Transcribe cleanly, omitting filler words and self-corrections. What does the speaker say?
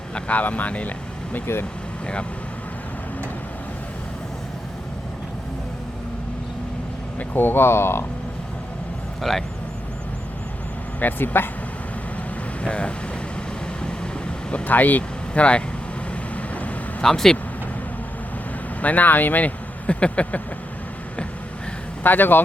ราคาประมาณนี้แหละ ไม่เกินนะครับ แมคโครก็ เท่าไหร่80ไป เออ รถไถอีกเท่าไหร่30ในหน้ามีไหมนี่ ถ้าเจ้าของ